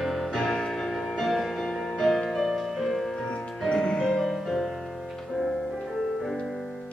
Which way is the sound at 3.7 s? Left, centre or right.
Centre.